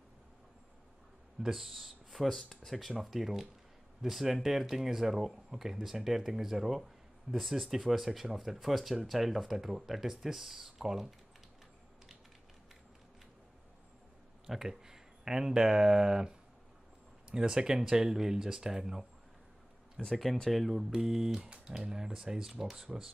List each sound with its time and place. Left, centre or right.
1.4 s speech: centre
2.9 s speech: centre
14.4 s speech: centre
20.0 s speech: centre
20.5 s speech: centre
20.9 s speech: centre